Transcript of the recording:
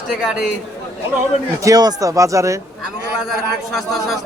কি অবস্থা বাজারে? আমাকে বাজারে খুব সস্তা সস্তা।